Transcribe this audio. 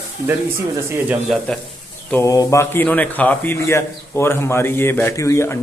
इधर, इसी वजह से ये जम जाता है। तो बाकी इन्होंने खा पी लिया और हमारी ये बैठी हुई है।